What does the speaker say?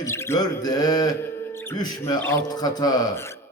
Gör de düşme alt kata.